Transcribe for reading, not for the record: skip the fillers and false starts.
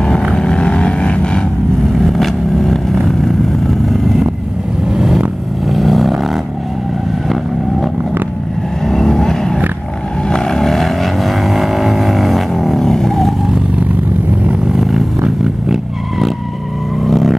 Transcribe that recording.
(no speech)